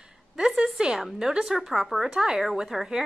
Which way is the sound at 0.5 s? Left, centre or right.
Centre.